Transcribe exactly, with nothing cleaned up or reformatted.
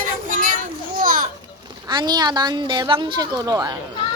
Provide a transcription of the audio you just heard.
그냥 부어. 아니야, 난 내 방식으로 할래.